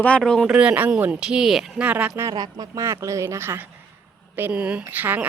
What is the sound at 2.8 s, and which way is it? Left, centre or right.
Speech, right.